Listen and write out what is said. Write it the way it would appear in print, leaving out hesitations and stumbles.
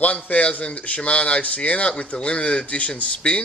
1000 Shimano Sienna with the limited edition spin.